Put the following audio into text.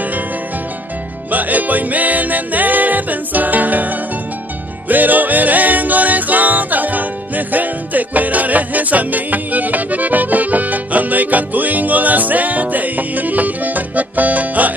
Mba'épa oiméne nde repensa. Pero eréngo rehótaha ne gentekuéra rehechami. Ha ndaikatúingo la chetei.